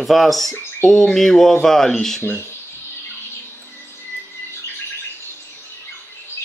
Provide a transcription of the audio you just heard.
Was umiłowaliśmy.